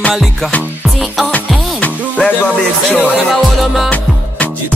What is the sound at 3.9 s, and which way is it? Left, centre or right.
Music, left.